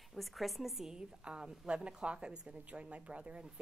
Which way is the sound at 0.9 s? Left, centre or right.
Centre.